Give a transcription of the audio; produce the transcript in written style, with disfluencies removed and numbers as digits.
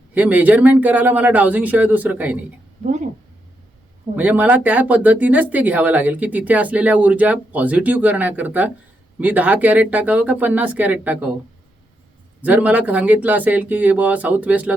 हे मेजरमेंट करायला मला डाउजिंग शिवाय दुसरं काही नाही. म्हणजे मला त्या पद्धतीनेच ते घ्यावं लागेल की तिथे असलेल्या ऊर्जा पॉझिटिव्ह करण्याकरता मी 10 कॅरेट टाकावं का 50 कॅरेट टाकावं. जर मला सांगितलं असेल की बाबा साऊथ वेस्टला.